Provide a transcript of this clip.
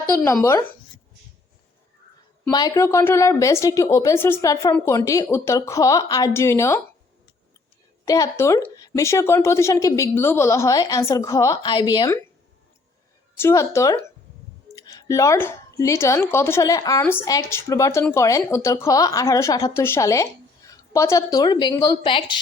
74 নম্বর, microcontroller based একটি open source platform কোনটি? উত্তর খ, আরডুইনো। 73, বিশ্বের কোন প্রতিষ্ঠানকে বিগ ব্লু বলা হয়? অ্যান্সার ঘ, আইবিএম। 74, লর্ড লিটন কত সালে আর্মস অ্যাক্ট প্রবর্তন করেন? উত্তর খ, 1878 সালে। 75, বেঙ্গল প্যাক্ট।